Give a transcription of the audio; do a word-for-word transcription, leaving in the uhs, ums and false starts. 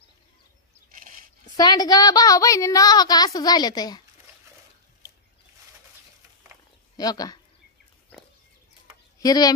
सांडग भाऊ बहिणींना हो का असं झालं तर हो का हिरव्या.